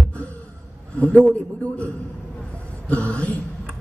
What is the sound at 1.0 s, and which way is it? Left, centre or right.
Speech, left.